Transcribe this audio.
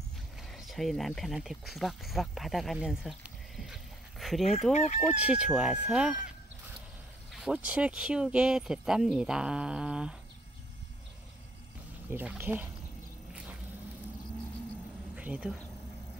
저희 남편한테 구박구박 받아가면서 그래도 꽃이 좋아서 꽃을 키우게 됐답니다. 이렇게 그래도.